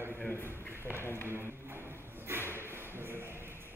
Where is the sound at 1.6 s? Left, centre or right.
Right.